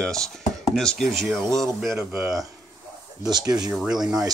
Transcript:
This, and this gives you a little bit of a, this gives you a really nice